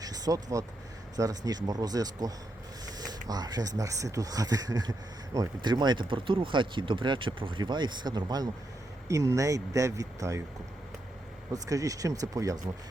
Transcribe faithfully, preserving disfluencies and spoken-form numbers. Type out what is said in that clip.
шістсот ват. Зараз ніж морозиско. А, вже змерз тут хати. Ой, тримає температуру в хаті, добряче прогріває, все нормально. І не йде від тайку. От скажіть, з чим це пов'язано?